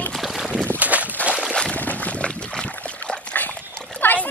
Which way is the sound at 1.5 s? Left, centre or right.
Left.